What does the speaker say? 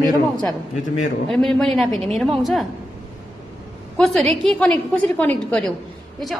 मेरोमा आउँछ अब। यो त मेरो हो। मैले नापेँ भने मेरोमा आउँछ। कस्तो रे, के कनेक्ट, कसरी कनेक्ट गर्यौ? यो चाहिँ?